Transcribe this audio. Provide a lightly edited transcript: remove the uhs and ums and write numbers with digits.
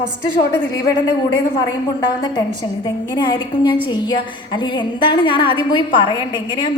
First shot ദിലീപേട്ടന്റെ കൂടെ എന്ന് പറയുമ്പോൾ ഉണ്ടാകുന്ന ടെൻഷൻ, ഇതെങ്ങനെയായിരിക്കും ഞാൻ ചെയ്യുക, അല്ലെങ്കിൽ എന്താണ് ഞാൻ ആദ്യം പോയി പറയേണ്ടത്, എങ്ങനെയാണ്.